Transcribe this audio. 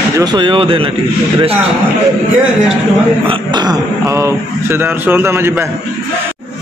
ଯିବ ଶୋଇବ ବୋଧେ ନା ଟିକେ ରେଷ୍ଟ। ହଉ, ସେ ତାଙ୍କର ଶୁଅନ୍ତୁ, ଆମେ ଯିବା।